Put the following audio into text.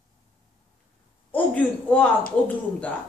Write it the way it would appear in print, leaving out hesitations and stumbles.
O gün, o an, o durumda.